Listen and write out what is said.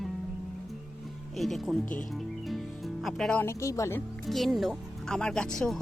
এই দেখুন কে, আপনারা অনেকেই বলেন কেন্ন আমার গাছেও।